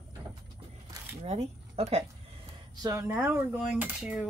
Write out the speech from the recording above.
You ready? Okay. So now we're going to